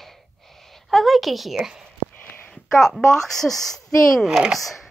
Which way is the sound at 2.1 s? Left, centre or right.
Left.